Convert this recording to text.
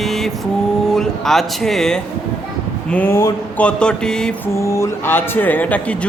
ফুল আছে? মোট কতটি ফুল আছে? এটা কি?